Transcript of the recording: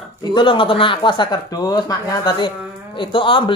Itu lo ngoten aku asa kerdus, maknya tadi itu Om.